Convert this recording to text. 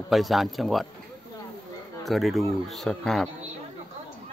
ไปศาลจังหวัด ก็ได้ดูสภาพ